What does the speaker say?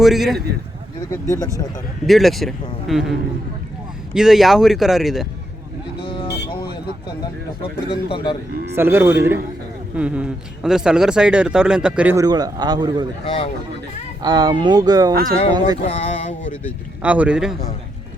ಹೋರಿಗೆ ರೀ? ಇದಕ್ಕೆ 1.5 ಲಕ್ಷ ಹೇಳ್ತಾರೆ. 1.5 ಲಕ್ಷ ರೀ. ಹ್ಞೂ ಹ್ಞೂ ಹ್ಞೂ ಇದು ಯಾವ ಹೋರಿ ಕರ ರೀ ಇದು? ಇದು ಅವು ಎಲ್ಲಿ ತಂದ, ಡೊಕ್ಳಪುರದಿಂದ ತಂದಾರ್ರಿ. ಸಲ್ಗರ್ ಹೋರಿದ್ರಿ. ಹ್ಞೂ ಹ್ಞೂ ಅಂದ್ರೆ ಸಲ್ಗರ್ ಸೈಡ್ ಇರ್ತಾವ್ರಲ್ಲ ಅಂತ ಕರಿ ಹೋರಿಗಳು, ಆ ಹೋರಿಗಳು. ಹಾಂ. ಆ ಮೂಗ ಒಂದು ಸ್ವಲ್ಪ ವಂಕೈತಿ. ಆ ಊರಿದೈತ್ರಿ. ಆ ಹೋರಿದ್ರಿ.